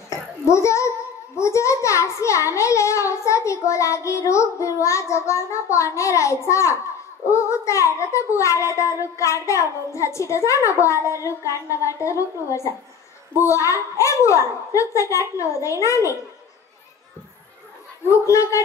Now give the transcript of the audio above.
बुझ्यौ चासी, हामीले औषधिको लागि रुख बिरुवा जोगाउन पर्ने रहेछ। ऊ उता हेर त, बुवाले त रुख काट्दै हुनुहुन्छ। छिटो छ न, बुवाले रुख काट्नबाट रोक्नुपर्छ। बुवा, ए बुवा, रुख त काट्नु हुँदैन नि। रुख।